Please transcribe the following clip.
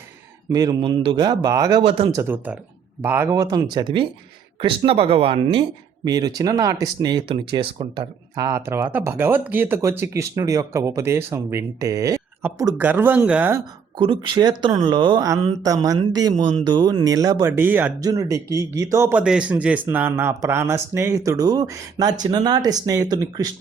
మీరు ముందుగా భాగవతం చదువుతారు. భాగవతం చదివి కృష్ణ భగవాన్ని మీరు చిన్ననాటి స్నేహితుని చేసుకుంటారు. ఆ తర్వాత భగవద్గీతకు వచ్చి కృష్ణుడి యొక్క ఉపదేశం వింటే అప్పుడు గర్వంగా కురుక్షేత్రంలో అంతమంది ముందు నిలబడి అర్జునుడికి గీతోపదేశం చేసిన నా ప్రాణ స్నేహితుడు, నా చిన్ననాటి స్నేహితుని కృష్ణ.